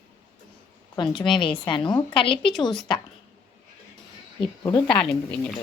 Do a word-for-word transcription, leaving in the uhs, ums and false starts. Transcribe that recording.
కొంచెమే వేసాను, కలిపి చూస్తా. ఇప్పుడు తాలింపు గింజలు.